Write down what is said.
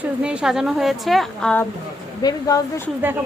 Shoes নিয়ে সাজানো হয়েছে। বেবি গার্লসদের শুজ দেখাবো।